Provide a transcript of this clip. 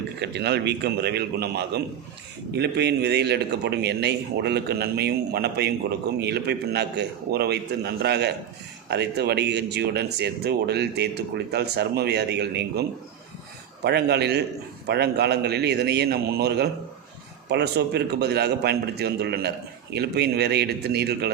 கட்டினால் வீக்கம் விரைவில் குணமாகும். இலுப்பையின் விதையில் எடுக்கப்படும் எண்ணெய் உடலுக்கு நன்மையும் வனப்பையும் கொடுக்கும். இலுப்பை பிண்ணாக்கு ஊற வைத்து நன்றாக அரைத்து வடிகஞ்சியுடன் சேர்த்து உடலில் தேய்த்து குளித்தால் சரும வியாதிகள் நீங்கும். பழங்காலங்களில் இதனையே நம் முன்னோர்கள் பலர் சோப்பிற்கு பதிலாக பயன்படுத்தி வந்துள்ளனர். இலுப்பையின் வேரை எடுத்து நீரில் கலந்து.